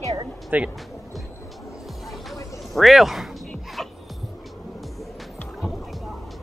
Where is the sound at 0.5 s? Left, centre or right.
Centre.